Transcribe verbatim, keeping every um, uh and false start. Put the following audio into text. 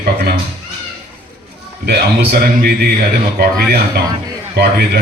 పక్కన అంటే అంబుసరంగ్ వీధి, అదే మా కోట వీధి అంటాం, కోట వీధి.